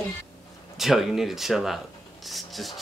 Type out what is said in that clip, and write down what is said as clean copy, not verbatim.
Yo, you need to chill out. Just.